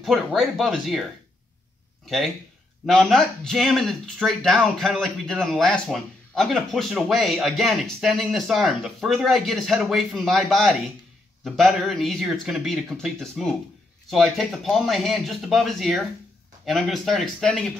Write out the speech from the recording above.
Put it right above his ear, okay? Now I'm not jamming it straight down, kind of like we did on the last one. I'm going to push it away, again, extending this arm. The further I get his head away from my body, the better and easier it's going to be to complete this move. So I take the palm of my hand just above his ear, and I'm going to start extending it.